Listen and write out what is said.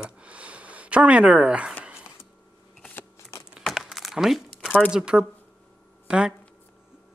Charmander. How many cards are per pack?